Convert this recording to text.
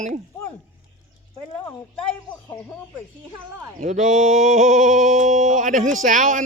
นี่ ปุ้น ไปล่องใต้พวกเขาหื้อไป 400-500 โอ้โห อันนี้หื้อ 20 อัน